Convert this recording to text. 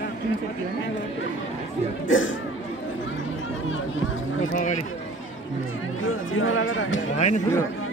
अगाडि भएन।